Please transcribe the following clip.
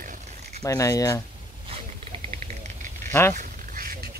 Bay này hả?